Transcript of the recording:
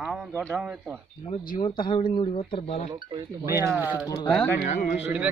ದೊಡ್ಡ ಹಾವು ಇತ್ತು. ನಾನು ಜೀವಂತ ಹಾವು ನೋಡಿ ಇವತ್ತರ ಬಾಲ.